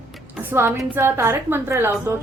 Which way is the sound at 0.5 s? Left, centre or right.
Right.